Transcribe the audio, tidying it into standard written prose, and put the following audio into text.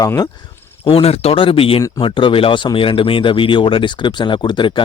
Owner தொடர்பு எண் மற்றும் விலாசம் இரண்டுமே இந்த வீடியோவோட டிஸ்கிரிப்ஷனில் கொடுத்துருக்காங்க.